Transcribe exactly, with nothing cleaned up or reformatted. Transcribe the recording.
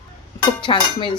खूप छान स्मेल.